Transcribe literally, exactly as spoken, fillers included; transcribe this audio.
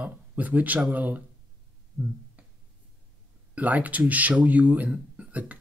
With which I will like to show you in the